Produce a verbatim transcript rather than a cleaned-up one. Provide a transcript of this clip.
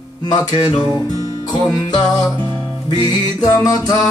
負けのこんだビー玉。